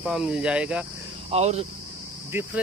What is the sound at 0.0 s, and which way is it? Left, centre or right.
Speech, centre.